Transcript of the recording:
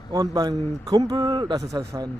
Und mein Kumpel, das ist sein